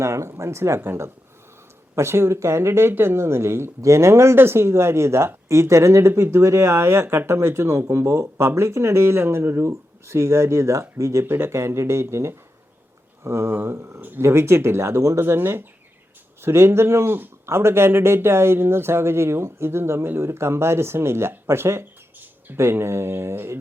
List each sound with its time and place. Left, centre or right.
0.0 s speech: right